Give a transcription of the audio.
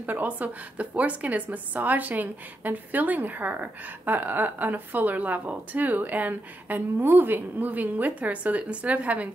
But also the foreskin is massaging and filling her on a fuller level too, and moving with her, so that instead of having